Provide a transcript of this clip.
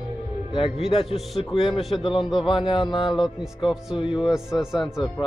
Jak widać, już szykujemy się do lądowania na lotniskowcu USS Enterprise.